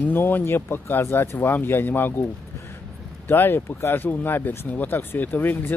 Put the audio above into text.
Но не показать вам я не могу. Далее покажу набережную. Вот так все это выглядит.